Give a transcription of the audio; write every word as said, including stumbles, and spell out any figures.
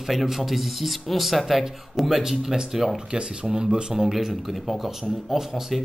Final Fantasy six, on s'attaque au Magic Master, en tout cas c'est son nom de boss en anglais, je ne connais pas encore son nom en français.